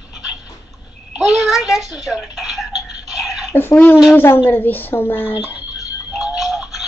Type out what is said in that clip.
But we're right next to each other. If we lose, I'm gonna be so mad.